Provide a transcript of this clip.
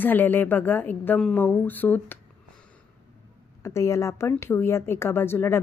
झालेलं आहे बघा, एकदम मऊ सूत. आता याला आपण ठेवूयात एका बाजूला.